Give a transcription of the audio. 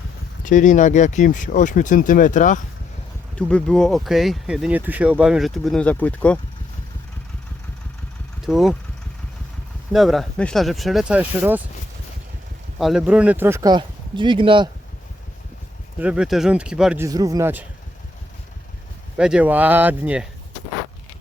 Czyli na jakimś 8 cm. Tu by było ok, jedynie tu się obawiam, że tu będą za płytko. Tu. Dobra, myślę, że przelecę jeszcze raz, ale brony troszkę dźwigna, żeby te rządki bardziej zrównać. Będzie ładnie.